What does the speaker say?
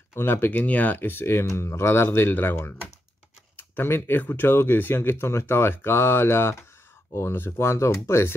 Una pequeña radar del dragón. También he escuchado que decían que esto no estaba a escala o no sé cuánto. Puede ser.